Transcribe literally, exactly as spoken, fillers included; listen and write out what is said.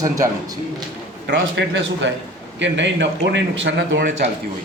સંચાલિત છે. ટ્રસ્ટ એટલે શું થાય કે નહીં નફો નહીં નુકસાનના ધોરણે ચાલતી હોય.